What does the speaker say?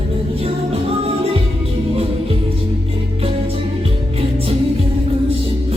영원히 기억이 질 때까지 같이 가고 싶어.